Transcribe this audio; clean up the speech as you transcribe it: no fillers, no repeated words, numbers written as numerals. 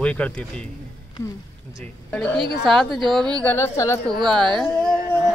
वही करती थी। जी। लड़की के साथ जो भी गलत सलत हुआ है।